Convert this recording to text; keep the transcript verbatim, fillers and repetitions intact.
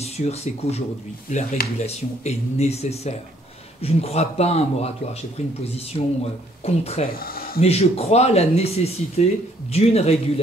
Sûr, c'est qu'aujourd'hui, la régulation est nécessaire. Je ne crois pas à un moratoire, j'ai pris une position contraire, mais je crois à la nécessité d'une régulation.